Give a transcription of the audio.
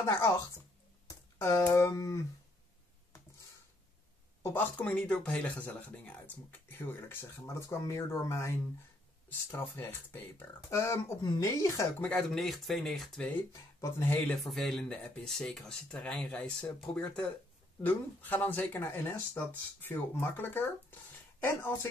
Naar 8. Op 8 kom ik niet op hele gezellige dingen uit, moet ik heel eerlijk zeggen. Maar dat kwam meer door mijn strafrechtpaper. Op 9 kom ik uit op 9292. Wat een hele vervelende app is. Zeker als je terreinreizen probeert te doen. Ga dan zeker naar NS, dat is veel makkelijker. En als ik